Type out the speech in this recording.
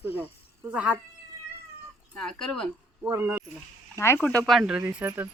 तुझा हात. हा, कर बंद. वरण तुला. नाही कुठं पांढरं दिसत.